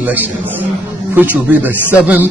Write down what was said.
Elections, which will be the seventh.